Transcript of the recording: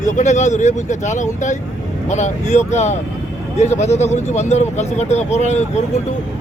ఇది ఒకటే కాదు, రేపు ఇంకా చాలా ఉంటాయి. మన ఈ యొక్క దేశ భద్రత గురించి అందరం కలిసికట్టుగా పోరాడాలని కోరుకుంటూ.